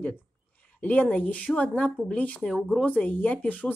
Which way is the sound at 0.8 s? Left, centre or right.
Left.